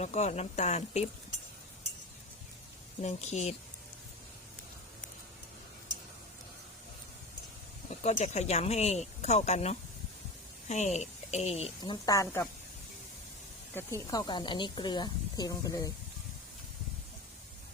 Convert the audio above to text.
แล้วก็น้ำตาลปิ๊บ1 ขีด แล้วก็จะขยำให้เข้ากันเนาะ ให้ไอ้น้ำตาลกับ กะทิเข้ากัน อันนี้เกลือเทลงไปเลย